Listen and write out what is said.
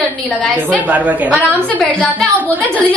डर नहीं लगा है इससे, आराम से बैठ जाता है और बोलता है जल्दी।